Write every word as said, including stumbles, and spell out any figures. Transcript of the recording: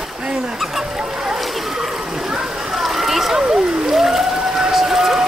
Can you help?